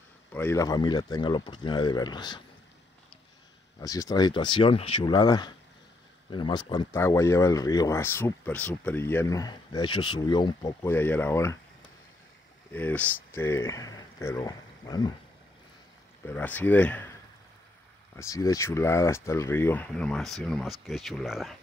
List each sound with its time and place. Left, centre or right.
0.3 s speech: centre
3.8 s speech: centre
12.7 s speech: centre
16.3 s speech: centre
18.1 s speech: centre